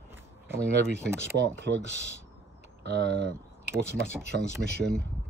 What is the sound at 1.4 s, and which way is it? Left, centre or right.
Speech, right.